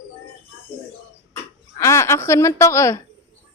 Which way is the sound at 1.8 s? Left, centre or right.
Centre.